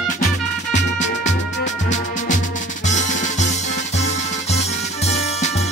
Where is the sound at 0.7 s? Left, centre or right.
Left.